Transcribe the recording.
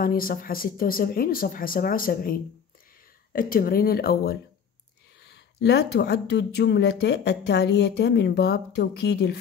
صفحة 76 وصفحة 77. التمرين الأول: لا تعد الجملة التالية من باب توكيد.